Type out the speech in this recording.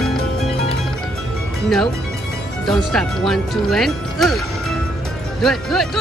No, don't stop. 1, 2, and do it, do it, do it.